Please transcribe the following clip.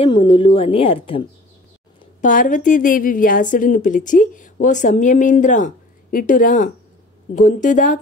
మునులు అని అర్థం. పార్వతీదేవి వ్యాసుడిని పిలిచి, ఓ సంయమీంద్ర, ఇటురా, గొంతుదా.